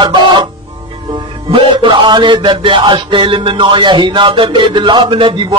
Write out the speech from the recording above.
Erbab. Bê Qur'anê derdê eşqê li min oye hîna derdê dila min nedîbû.